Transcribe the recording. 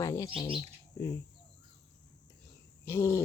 บ้านยายใสนี่ นี่